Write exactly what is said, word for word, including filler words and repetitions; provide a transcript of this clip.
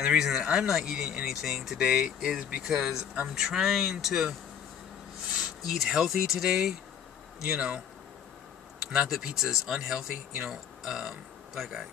And the reason that I'm not eating anything today is because I'm trying to eat healthy today. You know, not that pizza is unhealthy, you know, um, like I